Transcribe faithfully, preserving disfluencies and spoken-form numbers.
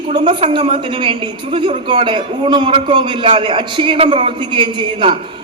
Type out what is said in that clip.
കുടുംബസംഗമത്തിന് വേണ്ടി ചുറുചുറുക്കോടെ ഊണും ഉറക്കവുമില്ലാതെ അക്ഷീണം പ്രവർത്തിക്കുകയും ചെയ്യുന്ന.